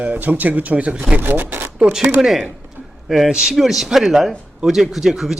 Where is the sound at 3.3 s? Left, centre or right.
Centre.